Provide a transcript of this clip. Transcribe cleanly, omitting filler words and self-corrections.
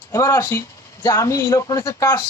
এবার আসি যে আমি ইলেকট্রনিক্সের কাজ।